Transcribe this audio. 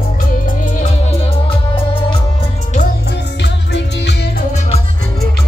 Porque siempre quiero más de ti.